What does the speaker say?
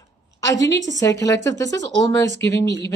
I do need to say, Collective, this is almost giving me even